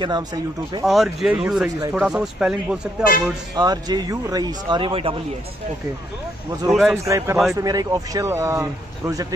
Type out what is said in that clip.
के नाम से यूट्यूब पे। RJU Raees, थोड़ा सा वो स्पेलिंग बोल सकते हैं आप words? RJU Raees, RAYEES। Okay, वो जरूर सब्सक्राइब करना। उस पर मेरा एक ऑफिशियल प्रोजेक्ट।